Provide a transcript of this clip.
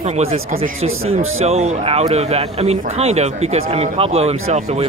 Was this because it just seems so out of that? I mean, kind of, because I mean, Pablo himself, the way